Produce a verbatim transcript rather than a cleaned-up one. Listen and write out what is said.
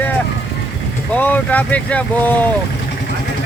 બહુ ટ્રાફિક છે, બહુ.